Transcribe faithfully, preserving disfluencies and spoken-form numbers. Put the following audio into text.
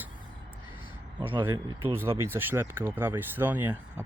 Można tu zrobić zaślepkę po prawej stronie, a